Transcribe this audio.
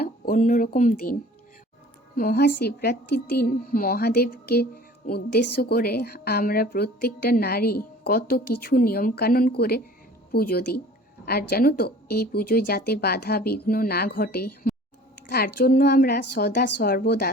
অন্যরকম দিন। মহাশিবরাত্রির দিন মহাদেবকে উদ্দেশ্য করে আমরা প্রত্যেকটা নারী কত কিছু নিয়মকানুন করে পুজো দিই। আর জানো তো, এই পুজোয় যাতে বাধা বিঘ্ন না ঘটে তার জন্য আমরা সদা সর্বদা।